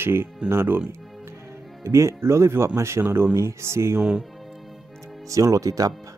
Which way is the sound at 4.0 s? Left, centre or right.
Centre.